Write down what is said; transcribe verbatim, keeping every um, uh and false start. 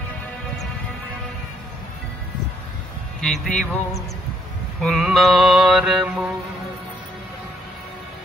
ఇదివో ఉన్నారము.